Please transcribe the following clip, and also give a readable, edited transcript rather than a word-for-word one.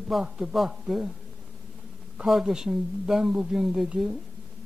Baktı baktı. Kardeşim ben bugün dedi.